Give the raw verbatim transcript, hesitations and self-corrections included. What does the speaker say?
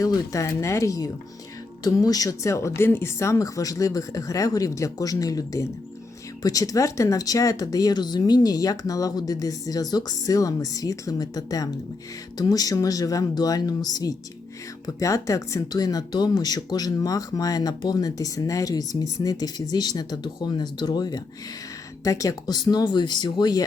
Силою та енергією, тому що це один із самих важливих егрегорів для кожної людини. По-четверте, навчає та дає розуміння, як налагодити зв'язок з силами світлими та темними, тому що ми живемо в дуальному світі. По-п'яте, акцентує на тому, що кожен маг має наповнитись енергією, зміцнити фізичне та духовне здоров'я, так як основою всього є.